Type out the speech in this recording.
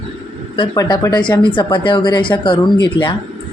तर पटापट अशा मी चपात्या वगैरे अशा करून घेतल्या.